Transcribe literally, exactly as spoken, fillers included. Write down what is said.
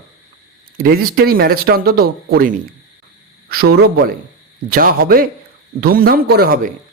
Registry ম্যারেজটা অন্তত করিনি। সৌরভ বলে, যা হবে ধুমধাম করে হবে।